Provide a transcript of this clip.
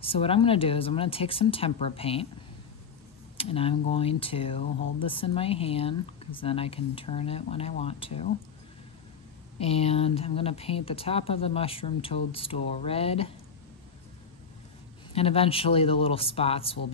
So what I'm going to do is I'm going to take some tempera paint and I'm going to hold this in my hand because then I can turn it when I want to. And I'm going to paint the top of the mushroom toadstool red. And eventually the little spots will